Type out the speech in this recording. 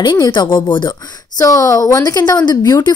ನೀವು ತಗೋಬಹುದು. ಸೊ ಒಂದಕ್ಕಿಂತ ಒಂದು ಬ್ಯೂಟಿಫುಲ್.